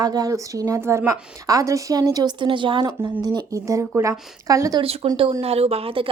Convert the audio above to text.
ఆగాడు శ్రీనాథ్ వర్మ. ఆ దృశ్యాన్ని చూస్తున్న జాను, నందిని ఇద్దరు కూడా కళ్ళు తుడుచుకుంటూ ఉన్నారు బాధగా.